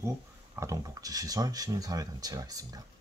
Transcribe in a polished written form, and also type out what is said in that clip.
아동복지시설, 시민사회단체가 있습니다.